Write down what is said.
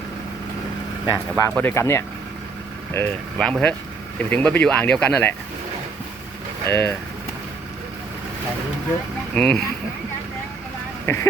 นะแต่วางไปด้วยกันเนี่ย เออ วางไปเถอะจะไปถึงมันไปอยู่อ่างเดียวกันนั่นแหละ เออ ใส่เยอะ อืม